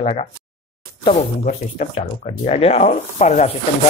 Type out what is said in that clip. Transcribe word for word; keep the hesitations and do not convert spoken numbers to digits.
लगा। तब वो घूंघट सिस्टम चालू कर दिया गया और पर्दा सिस्टम।